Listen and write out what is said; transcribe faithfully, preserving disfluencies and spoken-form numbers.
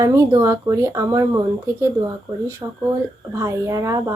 আমি দোয়া করি, আমার মন থেকে দোয়া করি সকল ভাইয়ারা বা।